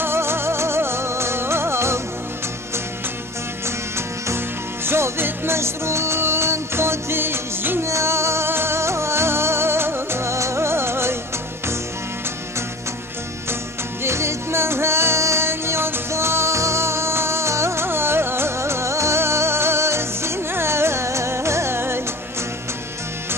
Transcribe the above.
شوفت مشرون طوتي جناي دلت مهام.